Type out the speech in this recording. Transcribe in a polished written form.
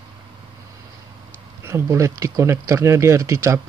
Lampu LED di konektornya dia harus dicabut.